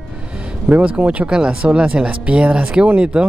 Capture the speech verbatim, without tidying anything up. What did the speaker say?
Vemos cómo chocan las olas en las piedras, qué bonito.